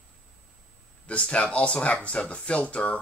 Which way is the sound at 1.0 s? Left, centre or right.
Left.